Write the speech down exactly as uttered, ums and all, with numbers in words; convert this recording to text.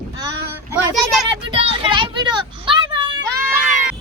Rapido, Rapido. Bye bye.